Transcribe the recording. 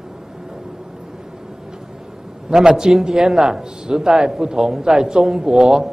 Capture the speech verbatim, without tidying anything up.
那么今天呢，时代不同，在中国。